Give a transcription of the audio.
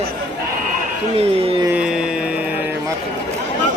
तुम्ही.